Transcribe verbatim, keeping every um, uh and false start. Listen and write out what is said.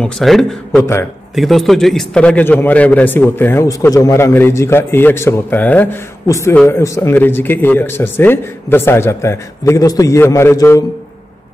Oxide होता है। देखिए दोस्तों, जो इस तरह के जो हमारे एब्रेसिव होते हैं उसको जो हमारा अंग्रेजी का ए अक्षर होता है उस उस अंग्रेजी के ए अक्षर से दर्शाया जाता है। देखिए दोस्तों, ये हमारे जो।